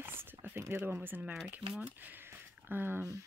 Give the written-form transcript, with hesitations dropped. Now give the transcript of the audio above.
I think the other one was an American one.